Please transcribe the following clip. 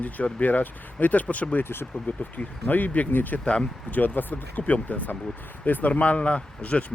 Będziecie odbierać, no i też potrzebujecie szybko gotówki, no i biegniecie tam, gdzie od Was kupią ten samochód. To jest normalna rzecz.